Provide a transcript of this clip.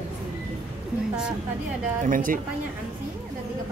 Tadi ada MNC. Tiga pertanyaan sih, ada tiga.